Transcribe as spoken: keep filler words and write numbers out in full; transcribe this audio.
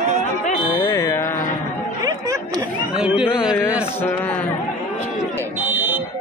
ए यार।